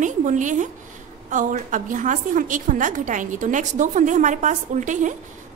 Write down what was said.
बुन लिए हैं और अब यहाँ से हम एक फंदा घटाएंगे। तो नेक्स्ट दो फंदे हमारे पास उल्टे हैं।